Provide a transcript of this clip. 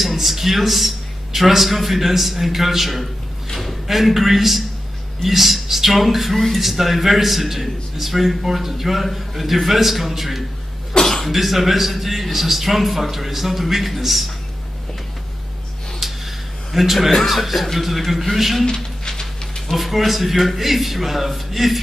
On skills, trust, confidence, and culture. And Greece is strong through its diversity. It's very important. You are a diverse country. And this diversity is a strong factor, it's not a weakness. And to end, to go to the conclusion, of course, if you